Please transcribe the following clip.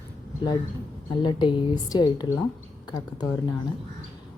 നല്ല ടേസ്റ്റി ആയിട്ടുള്ള കക്കത്തോരനാണ്.